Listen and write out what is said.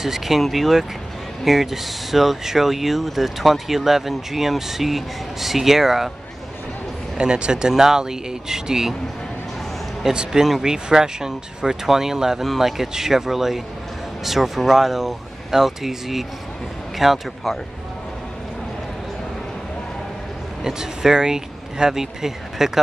This is King Buick, here to show you the 2011 GMC Sierra, and it's a Denali HD. It's been refreshed for 2011 like its Chevrolet Silverado LTZ counterpart. It's a very heavy pickup.